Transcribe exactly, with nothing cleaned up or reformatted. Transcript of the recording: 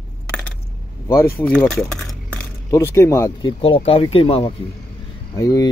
Vários fusíveis aqui, ó. Todos queimados, que ele colocava e queimava aqui. Aí.